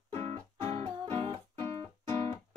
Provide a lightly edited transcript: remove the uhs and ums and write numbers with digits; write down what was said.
I love it.